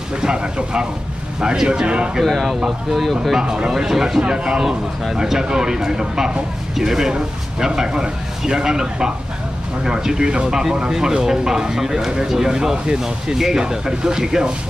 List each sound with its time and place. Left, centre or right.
0.2 s speech: right
2.2 s speech: centre
3.3 s speech: centre
4.2 s speech: centre